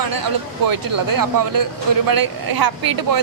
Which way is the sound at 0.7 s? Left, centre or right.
Right.